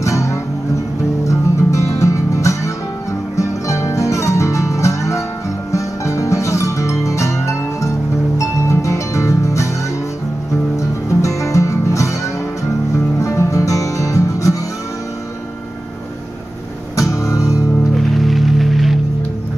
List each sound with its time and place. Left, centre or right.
0.0 s music: left
10.8 s music: left
16.9 s music: left
17.9 s music: centre